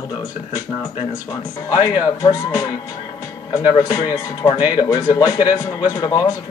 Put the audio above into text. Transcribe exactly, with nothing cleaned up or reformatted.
It has not been as funny. I uh, personally have never experienced a tornado. Is it like it is in The Wizard of Oz?